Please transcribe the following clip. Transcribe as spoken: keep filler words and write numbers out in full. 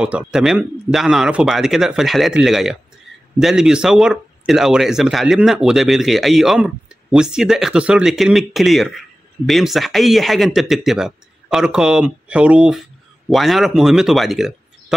تمام، ده هنعرفه بعد كده في الحلقات اللي جاية. ده اللي بيصور الأوراق زي ما اتعلمنا، وده بيلغي اي أمر. وال C ده اختصار لكلمة clear، بيمسح اي حاجة انت بتكتبها، أرقام، حروف، وهنعرف مهمته بعد كده.